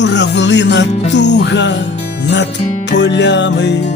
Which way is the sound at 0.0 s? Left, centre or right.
Left.